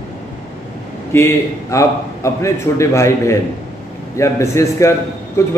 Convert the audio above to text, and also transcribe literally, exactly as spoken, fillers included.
कि आप अपने छोटे भाई बहन या विशेषकर कुछ।